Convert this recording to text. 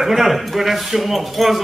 Voilà sûrement 3